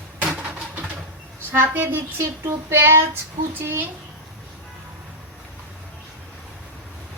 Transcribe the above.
সাথে দিচ্ছি একটু পেঁয়াজ কুচি।